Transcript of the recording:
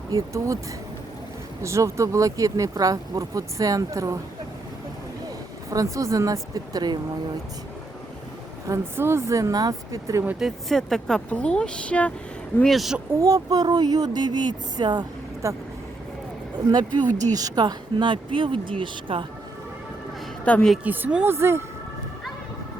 І тут жовто-блакитний прапор по центру. Французи нас підтримують. Французи нас підтримують. І це така площа між оперою, дивіться, так, напівдіжка, напівдіжка. Там якісь музи.